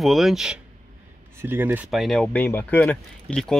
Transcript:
Volante, se liga nesse painel bem bacana, ele